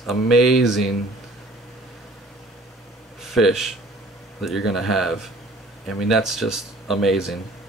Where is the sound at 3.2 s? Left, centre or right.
Centre.